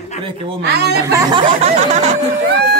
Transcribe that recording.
¿Crees que vos me mandaste?